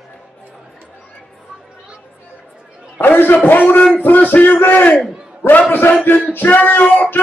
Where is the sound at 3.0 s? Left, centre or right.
Left.